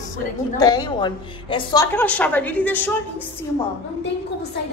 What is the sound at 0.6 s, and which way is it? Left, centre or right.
A woman's voice, centre.